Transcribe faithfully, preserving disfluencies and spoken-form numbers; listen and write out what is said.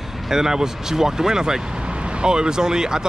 And then I was, she walked away and I was like, oh, it was only, I thought.